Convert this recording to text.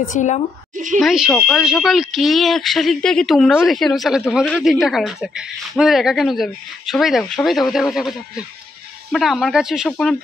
ছিলাম। ভাই সকাল সকাল কি এক শালিক দেখে, তোমরাও দেখে নাও, তাহলে তোমাদেরও দিনটা খারাপ যায়, তোমাদের একা কেন যাবে? সবাই দেখো, সবাই দেখো, দেখো দেখো দেখো দেখো। বাট আমার কাছে সব কোনো।